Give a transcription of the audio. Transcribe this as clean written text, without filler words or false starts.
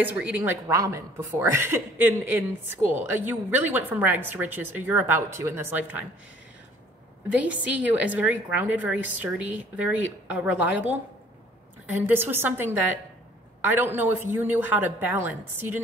Were eating like ramen before in school. You really went from rags to riches, or you're about to in this lifetime. They see you as very grounded, very sturdy, very reliable. And this was something that I don't know if you knew how to balance. You didn't.